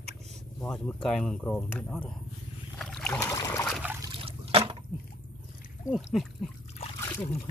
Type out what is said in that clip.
បោះជាមួយកាយមើលក្រមមានអត់អូនេះ។